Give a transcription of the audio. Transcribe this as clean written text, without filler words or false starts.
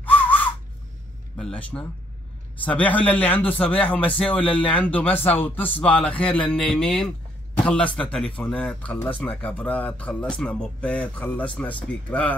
بلشنا. صباحو للي عنده صباح ومساء للي عنده مساء، وتصبح على خير للنايمين. خلصنا تليفونات، خلصنا كفرات، خلصنا موبات، خلصنا سبيكرات.